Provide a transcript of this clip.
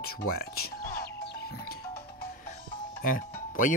Wedge. What do you